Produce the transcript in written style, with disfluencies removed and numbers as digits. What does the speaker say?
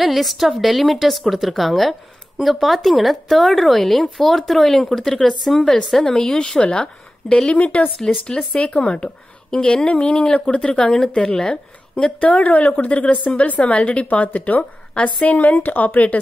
List of delimiters கொடுத்துருக்காங்க. இங்க பாத்தீங்கன்னா தேர்ட் ரோயிலையும் ஃபோர்த் ரோயிலையும் கொடுத்துருக்கிற சிம்பிள்ஸை நம்ம யூஸ்வலா டெலிமிட்டர்ஸ் லிஸ்ட்ல சேர்க்க மாட்டோம். இங்க என்ன மீனிங்ல கொடுத்துருக்காங்கன்னு தெரியல. இங்க தேர்ட் ரோல கொடுத்துருக்கிற சிம்பிள்ஸ் நம்ம ஆல்ரெடி பார்த்துட்டோம். Assignment operator.